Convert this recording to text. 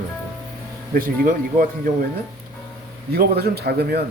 근데 지금 이거 같은 경우에는 이거보다 좀 작으면.